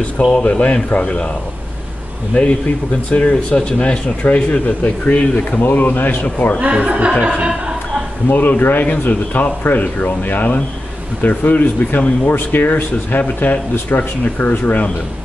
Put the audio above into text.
Is called a land crocodile. The native people consider it such a national treasure that they created the Komodo National Park for its protection. Komodo dragons are the top predator on the island, but their food is becoming more scarce as habitat destruction occurs around them.